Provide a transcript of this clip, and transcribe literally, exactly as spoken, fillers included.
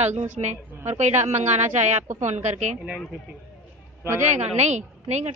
डाल दूँ उसमें और कोई मंगाना चाहे आपको फ़ोन करके? Nine fifty. हो जाएगा? नहीं नहीं कर।